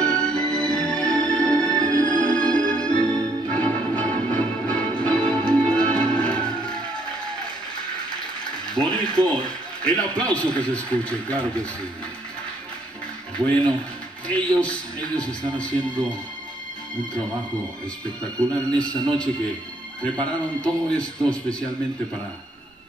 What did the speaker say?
Bonito el aplauso que se escuche, claro que sí. Bueno, ellos están haciendo un trabajo espectacular en esta noche que prepararon todo esto especialmente para